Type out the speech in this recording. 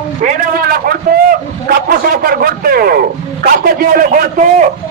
పేదవాళ్ళ గుర్తు cup super గుర్తు, కష్టజీవుల గుర్తు.